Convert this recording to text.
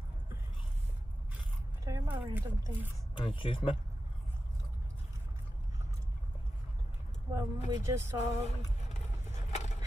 We're talking about random things. Excuse me? Well, we just saw.